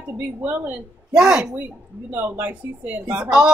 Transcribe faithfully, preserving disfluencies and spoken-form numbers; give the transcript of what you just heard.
To be willing. Yes. I mean, we, you know, like she said about her.